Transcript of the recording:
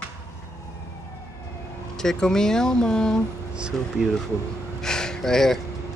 Tickle me Elmo. So beautiful. Right here.